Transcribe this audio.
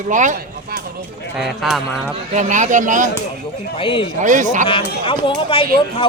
ร้อย แพ้ข้ามมาครับ เต็มนะเต็มนะ ยกขึ้นไป ใช้สับ เอามองเข้าไปโดนเข่า